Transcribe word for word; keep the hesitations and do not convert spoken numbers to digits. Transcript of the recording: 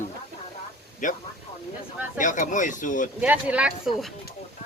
เดี๋ยว เดี๋ยวขโมยสูตร เดี๋ยวสิลักสูตร